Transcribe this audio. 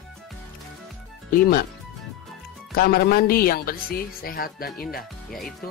5. Kamar mandi yang bersih, sehat, dan indah, yaitu